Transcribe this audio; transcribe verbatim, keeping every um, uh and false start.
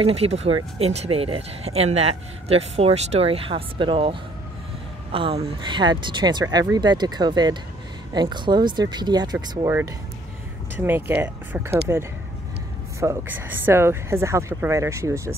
Pregnant people who are intubated, and that their four-story hospital um, had to transfer every bed to COVID and close their pediatrics ward to make it for COVID folks. So as a healthcare provider, she was just